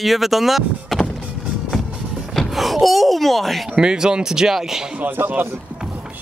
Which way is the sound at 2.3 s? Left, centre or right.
Centre.